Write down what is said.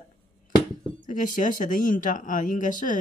这个小小的印章啊，应该是。